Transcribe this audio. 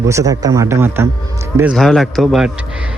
বসে থাকতাম, আড্ডা মারতাম, বেশ ভালো লাগতো। বাট